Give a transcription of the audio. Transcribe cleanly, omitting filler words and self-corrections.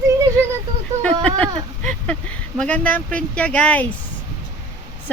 Hindi na siya natutuwa. Maganda ang print niya, guys.